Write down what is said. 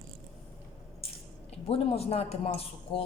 Будемо знати масу кола.